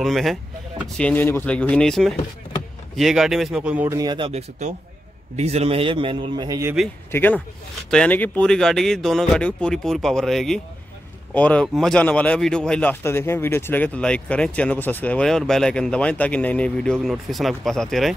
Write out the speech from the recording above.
में है, CNG कुछ लगी हुई नहीं इसमें। ये गाड़ी में इसमें कोई मोड नहीं आता, आप देख सकते हो। डीजल में है ये, मैनुअल में है ये भी, ठीक है ना। तो यानी कि पूरी गाड़ी की, दोनों गाड़ियों की पूरी पूरी पावर रहेगी और मजा आने वाला है। वीडियो को भाई लास्ट तक देखें, वीडियो अच्छी लगे तो लाइक करें, चैनल को सब्सक्राइब करें और बेल आइकन दबाएं ताकि नई नई वीडियो की नोटिफिकेशन आपके पास आते रहें।